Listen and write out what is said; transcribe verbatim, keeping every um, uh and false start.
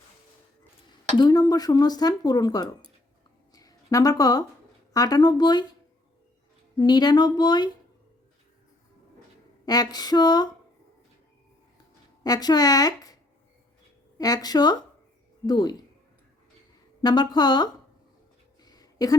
দুই নম্বর শূন্যস্থান পূরণ করো। নাম্বার ক, আটানব্বই, নিরানব্বই, একশো, একশো এক, একশো দুই। নাম্বার খ, এখানে।